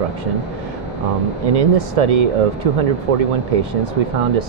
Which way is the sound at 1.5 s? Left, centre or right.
Right.